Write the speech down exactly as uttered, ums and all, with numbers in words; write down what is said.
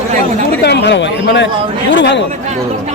গরুর দাম ভালো ভাই, মানে গরু ভালো। গরু।